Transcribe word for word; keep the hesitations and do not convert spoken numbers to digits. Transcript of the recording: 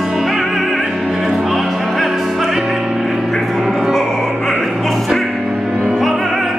Il fondatore, così.